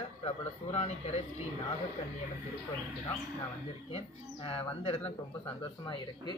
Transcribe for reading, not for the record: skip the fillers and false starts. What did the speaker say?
பிரபல சூராணிக்கரை ஸ்ரீ நாகக்கன்னியம்மன் திருக்கோயிலுக்கு தான் நான் வந்திருக்கேன். வந்த இடத்துல எனக்கு ரொம்ப சந்தோஷமாக இருக்குது.